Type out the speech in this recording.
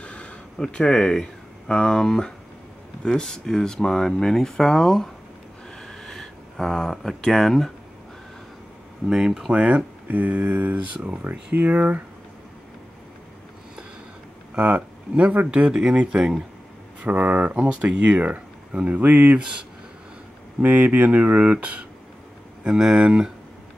Okay, this is my mini phal. Again, main plant is over here. Never did anything for almost a year. No new leaves, maybe a new root, and then